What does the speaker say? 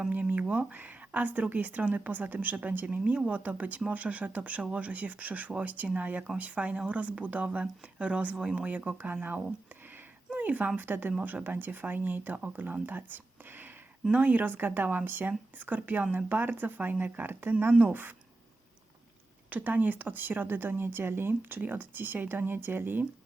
Ogromnie miło, a z drugiej strony, poza tym, że będzie mi miło, to być może, że to przełoży się w przyszłości na jakąś fajną rozbudowę, rozwój mojego kanału. No i Wam wtedy może będzie fajniej to oglądać. No i rozgadałam się. Skorpiony, bardzo fajne karty na nów. Czytanie jest od środy do niedzieli, czyli od dzisiaj do niedzieli.